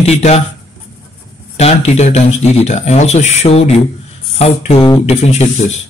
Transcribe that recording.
Theta tan theta times d theta. I also showed you how to differentiate this.